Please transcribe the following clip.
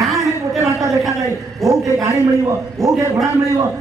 ଗୋଟେ ବାଟ ଦେଖାଯାଏ, କୋଉଠି ଗାଡ଼ି ମିଳିବ, କୋଉଠି ଘୋଡ଼ା ମିଳିବ।